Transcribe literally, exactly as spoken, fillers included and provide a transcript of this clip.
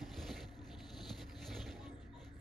(no speech)